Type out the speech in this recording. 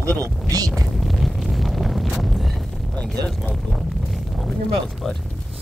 Little beak. I can get his mouth open. Open your mouth, bud.